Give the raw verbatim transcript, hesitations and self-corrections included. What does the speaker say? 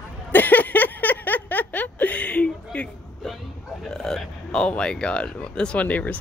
Oh my god, this one neighbor's